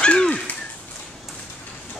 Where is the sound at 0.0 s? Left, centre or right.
Left.